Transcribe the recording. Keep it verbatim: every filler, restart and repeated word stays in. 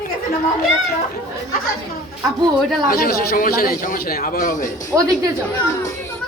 আপু ওইটা লাগাই আসো আসো, সমস্যা নেই, সমস্যা নেই, আবার হবে। ওদিক দিয়ে যাও।